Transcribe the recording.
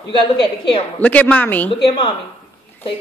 You got to look at the camera. Look at mommy. Look at mommy. Say